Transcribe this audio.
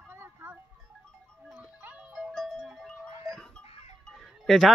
ये।